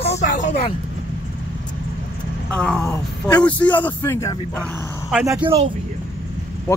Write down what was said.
Hold on, hold on. Oh, fuck. It was the other finger, everybody. All right, now get over here.